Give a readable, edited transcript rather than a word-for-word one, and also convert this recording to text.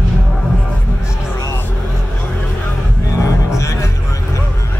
Exactly the right.